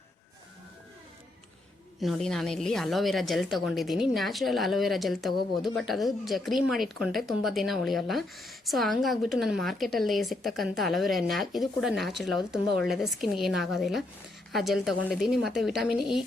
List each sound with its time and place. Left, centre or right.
2.0 s a woman's voice: centre